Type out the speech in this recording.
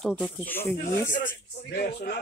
Что тут еще есть?